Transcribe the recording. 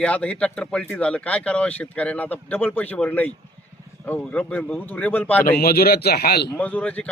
आता ही ट्रॅक्टर पलटी झालं, काय करावं शेतकऱ्यांना? आता डबल पैसे भर नाही. हो, रेबल पाहा. मजुराचा हाल. मजुराची.